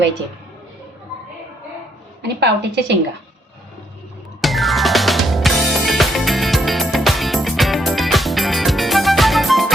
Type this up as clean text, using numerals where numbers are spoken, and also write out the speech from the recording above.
ठेवायचे आणि पावट्याच्या शेंगा.